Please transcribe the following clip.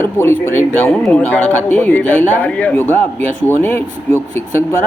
Police parade ground, Lunawada ખાતે યોજાયેલા યોગા અભ્યાસુઓને યોગ શિક્ષક દ્વારા.